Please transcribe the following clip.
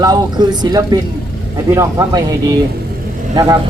เราคือศิลปินให้พี่น้องฟังไว้ให้ดี นะครับ